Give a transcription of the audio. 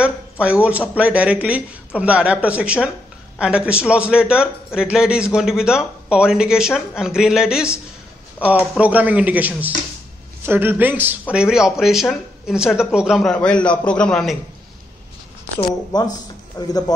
5 volt supply directly from the adapter section, and a crystal oscillator. Red light is going to be the power indication and green light is programming indications. So it will blinks for every operation inside the program while program running. So once I will get the power.